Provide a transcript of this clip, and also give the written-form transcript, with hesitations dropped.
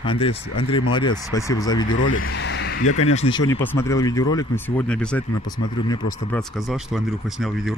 Андрей молодец, спасибо за видеоролик. Я, конечно, еще не посмотрел видеоролик, но сегодня обязательно посмотрю. Мне просто брат сказал, что Андрюха снял видеоролик.